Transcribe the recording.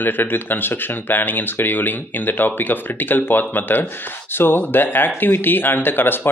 Related with construction planning and scheduling in the topic of critical path method. So the activity and the corresponding